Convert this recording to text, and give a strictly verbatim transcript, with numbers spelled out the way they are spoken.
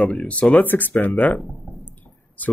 W. So let's expand that. So